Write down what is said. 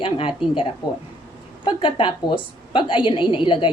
ang ating garapon. Pagkatapos, pag ayan ay nailagay